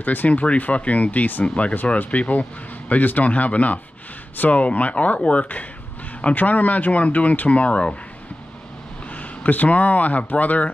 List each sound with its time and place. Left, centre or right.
0.0 s speech: left
0.3 s speech: left
1.4 s speech: left
9.1 s speech: left